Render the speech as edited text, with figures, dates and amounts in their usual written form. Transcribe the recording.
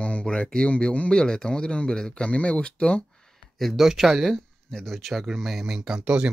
Por aquí un violeta, vamos a tirar un violeta. Que a mí me gustó el Dodge Charger. El Dodge Charger me encantó.